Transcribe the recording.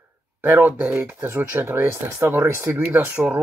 Però De Ligt sul centro-destra è stato restituito al suo ruolo.